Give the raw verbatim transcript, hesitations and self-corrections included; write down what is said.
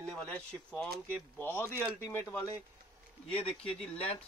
मिलने वाले हैं शिफॉन के बहुत ही अल्टीमेट वाले। ये देखिए जी, लेंथ।